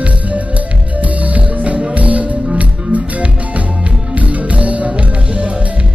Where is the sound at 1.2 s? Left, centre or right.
Right.